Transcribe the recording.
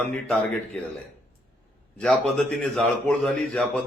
Target केलेलं आहे. ज्या पद्धतीने जाळपोळ झाली, ज्या